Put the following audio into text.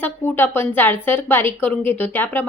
कूट आपण जाडसर बारीक करून घेतो त्याप्रमाणे.